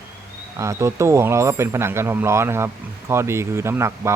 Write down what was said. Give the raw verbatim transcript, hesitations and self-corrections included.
ตัวตู้ของเราก็เป็นผนังกันความร้อนนะครับ ข้อดีคือน้ำหนักเบา